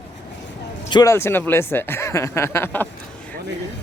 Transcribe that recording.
చూడాల్సిన ప్లేసే.